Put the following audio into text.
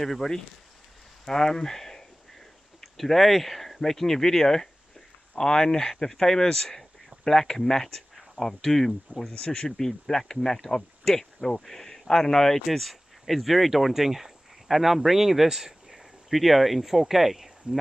Everybody. Today making a video on the famous black mat of doom, or this should be black mat of death, or I don't know, it's very daunting, and I'm bringing this video in 4K.